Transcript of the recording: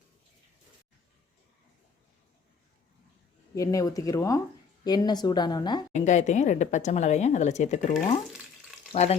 எண்ணெய் ஊற்றிக்கிடுவோம். எண்ணெய் சூடானோடனே வெங்காயத்தையும் 2 பச்சை மிளகாயும் அதில் சேர்த்துக்கிடுவோம்.